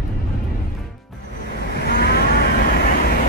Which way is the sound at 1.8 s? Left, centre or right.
Left.